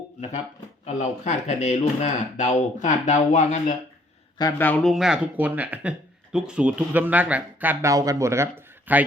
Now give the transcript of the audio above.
นะครับก็เราคาดคะเนล่วงหน้า เดาคาดเดาว่างั้นเนอะ คาดเดาล่วงหน้าทุกคนน่ะ ทุกสูตรทุกสำนักแหละคาดเดากันหมดนะครับใคร